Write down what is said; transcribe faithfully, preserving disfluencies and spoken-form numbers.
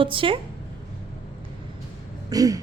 হচ্ছে।